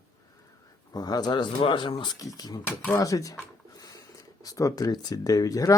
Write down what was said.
Вага, зараз зважимо, скільки він тут важить. 139 грам.